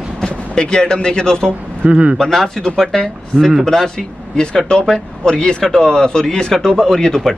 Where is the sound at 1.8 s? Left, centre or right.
Right.